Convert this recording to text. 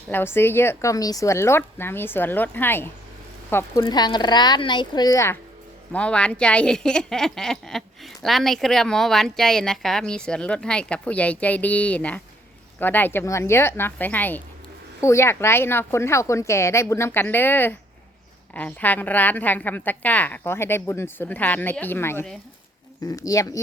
เราซื้อเยอะก็มีส่วนลดนะ มีส่วนลดให้ ขอบคุณทางร้านในเครือ หมอหวานใจ ร้านในเครือหมอหวานใจนะคะ มีส่วนลดให้กับผู้ใหญ่ใจดีนะ ก็ได้จำนวนเยอะเนาะไปให้ผู้ยากไร้เนาะคนเฒ่าคนแก่ได้บุญนำกันเด้อทางร้านทางคำตะกร้าก็ให้ได้บุญสุนทานในปีใหม่เยี่ยม.